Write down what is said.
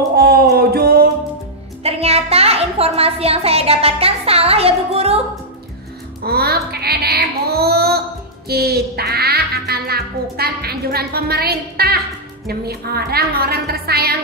Aja. Ternyata informasi yang saya dapatkan salah ya Bu Guru. Oke deh Bu, kita akan lakukan anjuran pemerintah demi orang-orang tersayang.